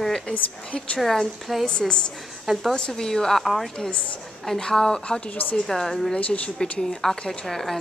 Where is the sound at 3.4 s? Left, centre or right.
Centre.